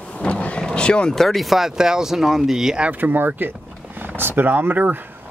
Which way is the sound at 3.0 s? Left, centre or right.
Right.